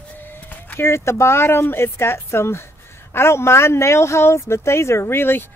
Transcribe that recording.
Here at the bottom, it's got some, I don't mind nail holes, but these are really,